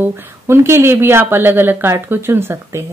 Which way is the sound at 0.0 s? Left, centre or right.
Right.